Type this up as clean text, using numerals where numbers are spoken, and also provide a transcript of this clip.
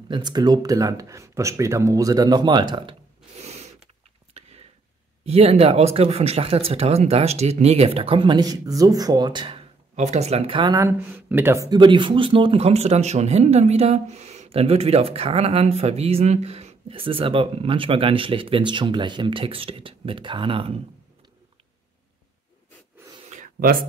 Ins gelobte Land, was später Mose dann nochmal tat. Hier in der Ausgabe von Schlachter 2000, da steht Negev. Da kommt man nicht sofort auf das Land Kanaan. Über die Fußnoten kommst du dann schon hin, dann wieder. Dann wird wieder auf Kanaan verwiesen. Es ist aber manchmal gar nicht schlecht, wenn es schon gleich im Text steht, mit Kanaan. Was